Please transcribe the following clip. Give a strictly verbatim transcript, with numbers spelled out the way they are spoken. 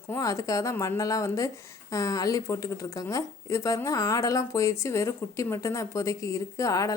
அதுக்காக தான் மண்ணெல்லாம் வந்து அள்ளி போட்டுக்கிட்டு இருக்காங்க. இது பாருங்கள், ஆடெல்லாம் போயிடுச்சு, வெறும் குட்டி மட்டும்தான் இப்போதைக்கு இருக்குது. ஆடெல்லாம்.